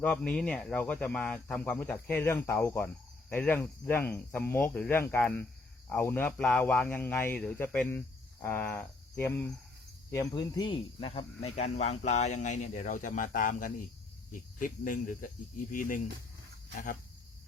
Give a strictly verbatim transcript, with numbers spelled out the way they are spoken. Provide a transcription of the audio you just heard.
รอบนี้เนี่ยเราก็จะมาทำความรู้จักแค่เรื่องเตาก่อนในเรื่องเรื่อง smoke หรือเรื่องการเอาเนื้อปลาวางยังไง หรือจะเป็นอ่าเตรียมเตรียมพื้นที่นะครับ ในการวางปลายังไงเนี่ยเดี๋ยวเราจะมาตามกันอีกอีกคลิปหนึ่งหรืออีก อี พี หนึ่ง นะครับ